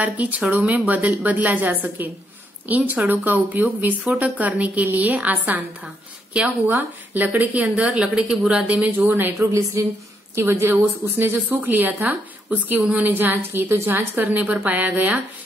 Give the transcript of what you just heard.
की छड़ों में बदला जा सके। इन छड़ों का उपयोग विस्फोटक करने के लिए आसान था। क्या हुआ, लकड़े के अंदर, लकड़े के बुरादे में जो नाइट्रोग्लिसरीन की वजह उसने जो सूख लिया था उसकी उन्होंने जांच की, तो जांच करने पर पाया गया।